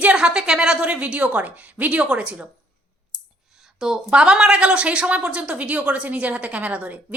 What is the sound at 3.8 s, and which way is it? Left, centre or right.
A woman's voice, centre.